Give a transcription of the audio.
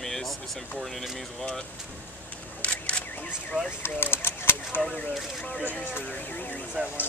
I mean, it's important and it means a lot. Were you surprised that you fell to the games, or was that one of